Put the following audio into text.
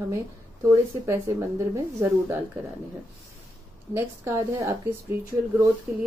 हमें थोड़े से पैसे मंदिर में जरूर डाल कर आने हैं। नेक्स्ट कार्ड है आपके स्पिरिचुअल ग्रोथ के लिए।